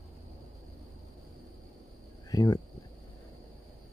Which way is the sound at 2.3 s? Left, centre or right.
Centre.